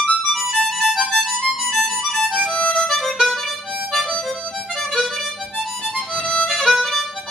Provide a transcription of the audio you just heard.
(no speech)